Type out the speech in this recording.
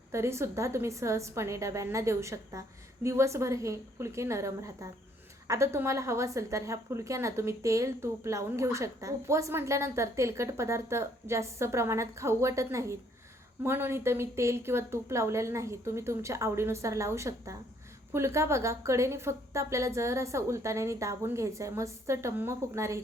तरीसुद्धा तुम्ही सहजपणे डब्यांना देऊ शकता. दिवसभर हे फुलके नरम राहतात. आता तुम्हाला हवं असेल तर ह्या फुलक्यांना तुम्ही तेल तूप लावून घेऊ शकता. उपवास म्हटल्यानंतर तेलकट पदार्थ जास्त प्रमाणात खाऊ वाटत नाहीत, म्हणून इथं मी तेल किंवा तूप लावलेलं नाही. तुम्ही तुमच्या आवडीनुसार लावू शकता. फुलका बघा, कडेने फक्त आपल्याला जरासा उलताण्याने दाबून घ्यायचा आहे. मस्त टम्म फुगणार आहे.